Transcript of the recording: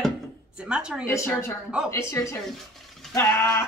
Is it my turn or your turn? It's your turn. Oh. It's your turn.